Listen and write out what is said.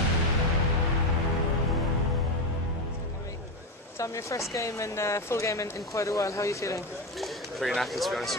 Dom, your first game in full game in quite a while. How are you feeling? Pretty knackered, to be honest.